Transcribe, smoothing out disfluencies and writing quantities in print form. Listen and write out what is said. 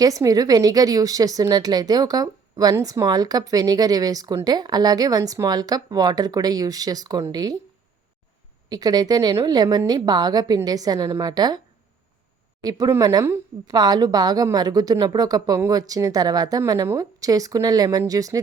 Case మీరు vinegar use చేస్తున్నట్లయితే ఒక 1 small cup vinegar వేసుకుంటే అలాగే 1 small cup water కూడా యూస్ చేసుకోండి. ఇక్కడైతే నేను లెమన్ని బాగా పిండేశాను అనమాట. ఇప్పుడు మనం పాలు బాగా మరుగుతున్నప్పుడు ఒక పొంగు వచ్చిన తర్వాత మనము చేసుకున్న లెమన్ జ్యూస్ని